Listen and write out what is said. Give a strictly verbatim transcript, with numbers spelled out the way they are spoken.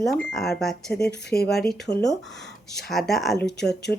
আর বাচ্চাদের ফেভারিট হলো সাদা আলুর চচ্চড়ি।